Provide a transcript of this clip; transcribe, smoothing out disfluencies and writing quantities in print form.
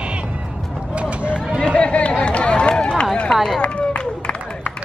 Oh, I caught it.